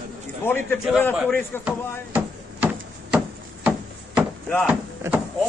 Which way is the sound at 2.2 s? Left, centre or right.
Centre.